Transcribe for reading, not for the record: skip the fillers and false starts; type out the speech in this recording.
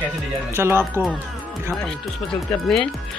चलो आपको दिखाता हूँ। तो उस पर चलते अपने।